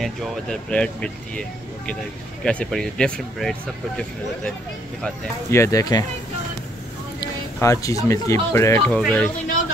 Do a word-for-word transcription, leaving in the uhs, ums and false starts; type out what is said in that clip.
जो उधर ब्रेड मिलती है वो किधर कैसे पड़ी है, डिफरेंट ब्रेड, सब कुछ डिफरेंट होता है, दिखाते हैं। ये देखें, हर चीज़ मिलती है, ब्रेड हो गई।